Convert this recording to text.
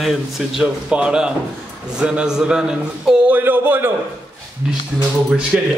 Hinë si gjithë para, zënë zëvenin. O, ojlo, ojlo! Gishtin e vogël, shkelje.